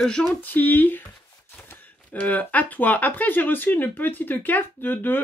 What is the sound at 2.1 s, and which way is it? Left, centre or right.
Speech, left.